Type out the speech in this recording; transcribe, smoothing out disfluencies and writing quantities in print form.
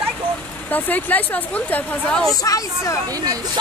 Da fällt gleich was runter, pass auf. Scheiße!